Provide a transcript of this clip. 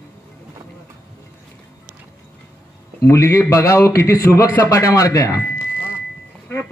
मुलगी बघावं किती सुबक सपाट्या मारत्या.